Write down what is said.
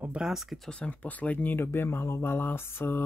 Obrázky, co jsem v poslední době malovala s